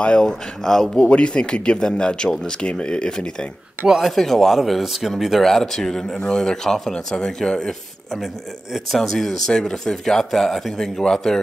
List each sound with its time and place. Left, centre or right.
0.0 s speech: centre
0.9 s speech: left
4.0 s speech: centre
5.4 s speech: centre
9.5 s speech: centre